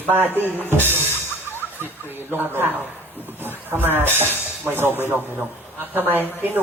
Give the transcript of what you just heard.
บ้าจี้ 10 ปีล่มลง ข่าวเข้ามา ไม่ลงไม่ลงไม่ลง ทำไมพี่หนุ่ม